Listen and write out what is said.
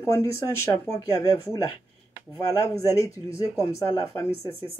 Condition shampoing qui est avec vous là. Voilà, vous allez utiliser comme ça, la famille, c'est ça.